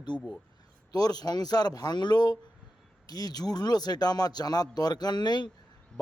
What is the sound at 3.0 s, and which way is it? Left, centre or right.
Speech, left.